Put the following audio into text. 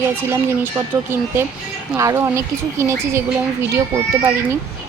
গেছিলাম জিনিসপত্র কিনতে। আরও অনেক কিছু কিনেছি যেগুলো আমি ভিডিও করতে পারিনি।